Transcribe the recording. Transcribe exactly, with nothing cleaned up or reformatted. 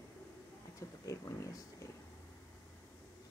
I took a big one yesterday.